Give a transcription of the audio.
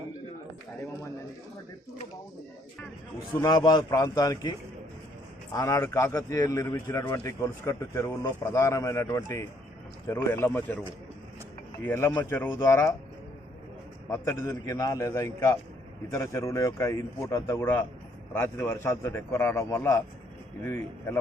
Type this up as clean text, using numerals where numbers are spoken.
హుస్నాబాద్ ప్రాంతానికి ఆనాడు కాకతీయులు నిర్మించినటువంటి గొలుసుకట్టు చెరువుల్లో ప్రధానమైనటువంటి చెరువు ఎల్లమ్మ చెరువు. ఈ ఎల్లమ్మ చెరువు ద్వారా మత్తడి దునికినా లేదా ఇంకా ఇతర చెరువుల యొక్క ఇన్పుట్ అంతా కూడా రాత్రి వర్షాలతో ఎక్కువ రావడం వల్ల ఇది.